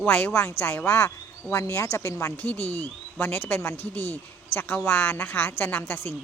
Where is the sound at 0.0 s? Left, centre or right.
Left.